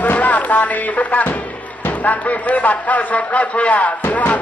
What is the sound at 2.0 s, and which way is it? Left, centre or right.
A man's voice, left.